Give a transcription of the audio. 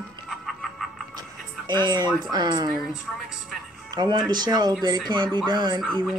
And I wanted to show that it can be done even